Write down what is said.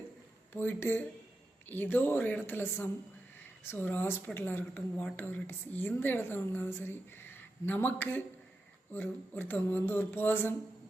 போயிட்டு ஏதோ ஒரு இடத்துல ஸோ ஒரு ஹாஸ்பிட்டலாக இருக்கட்டும், what ever it is, எந்த இடத்துல இருந்தாலும் சரி, நமக்கு ஒருத்தவங்க வந்து ஒரு பர்சன்.